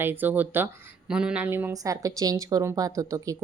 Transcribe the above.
होतं, म्हणून आम्ही मग सारखं चेंज करून पाहत होतो की.